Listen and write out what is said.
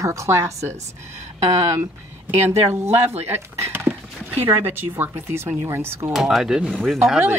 Her classes. And they're lovely. Peter, I bet you've worked with these when you were in school. I didn't. We didn't have